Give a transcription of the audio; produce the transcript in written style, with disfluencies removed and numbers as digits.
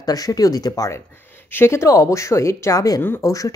সেটিও দিতে পারেন। সেক্ষেত্রে অবশ্যই চাবেন ঔষধ।